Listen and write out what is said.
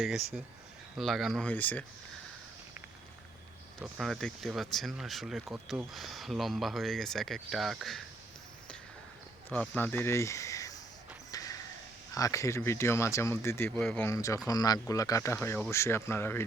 গেছে, লাগানো হয়েছে। তো আপনারা দেখতে পাচ্ছেন আসলে কত লম্বা হয়ে গেছে এক একটা আখ। তো আপনাদের এই আখের ভিডিও মাঝে মধ্যে দিব এবং যখন আখগুলা কাটা হয় অবশ্যই আপনারা।